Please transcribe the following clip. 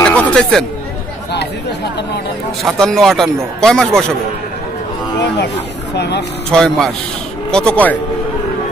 কত চাইছেন? 57 58। কয় মাস বয়স হবে? 6 মাস। কত কয়?